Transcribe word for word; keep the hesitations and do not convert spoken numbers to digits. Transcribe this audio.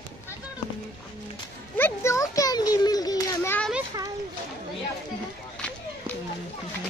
मैं दो कैंडी मिल गई हमें, हमें खाएंगे।